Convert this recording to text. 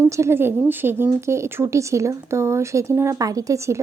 ছিল যেদিন, সেদিনকে ছুটি ছিল, তো সেদিন ওরা বাড়িতে ছিল।